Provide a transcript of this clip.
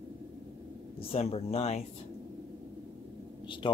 December 9th.